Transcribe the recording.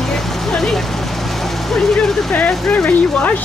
Honey, when you go to the bathroom and you wash